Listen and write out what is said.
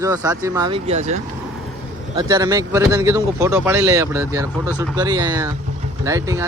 જો સાચીમાં આવી ગયા છે. અત્યારે મેં એક પરિધાન કીધું કે ફોટો પાડી લઈએ આપણે. અત્યારે ફોટો શૂટ કરીએ અહીંયા લાઇટિંગ.